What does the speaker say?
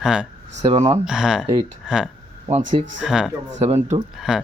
হ্যাঁ। 71 হ্যাঁ। 8 হ্যাঁ। 16 হ্যাঁ। 72। হ্যাঁ।